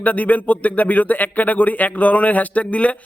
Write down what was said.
দিবেন, প্রত্যেকটা ভিডিওতে এক ক্যাটাগরি এক ধরনের হ্যাশট্যাগ দিলে।